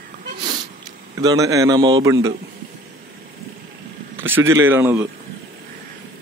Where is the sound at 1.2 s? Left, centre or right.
Centre.